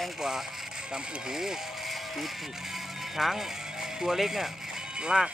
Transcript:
งกว่าตามโอ้โห ดูสิ ช้างตัวเล็กเนี่ยลาก